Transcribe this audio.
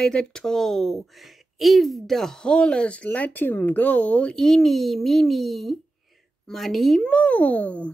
The toe. If the haulers let him go, eeny, meeny, money, mo.